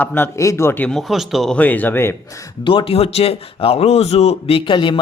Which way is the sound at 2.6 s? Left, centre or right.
Left.